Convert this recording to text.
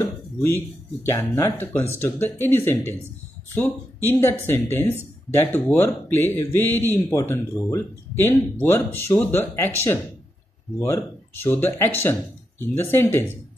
We cannot construct the any sentence. So in that sentence, that verb play a very important role. In verb show the action. Verb show the action in the sentence.